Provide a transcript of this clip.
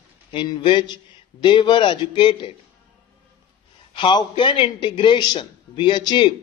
in which they were educated. How can integration be achieved?